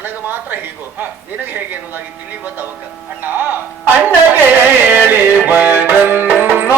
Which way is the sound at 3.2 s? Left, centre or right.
Right.